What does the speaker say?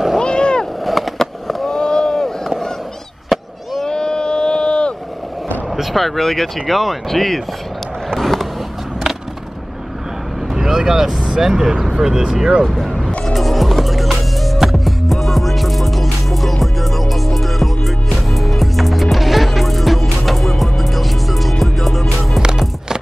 Whoa! Whoa! This part really gets you going. Jeez. You really got to send it for this Euro gap.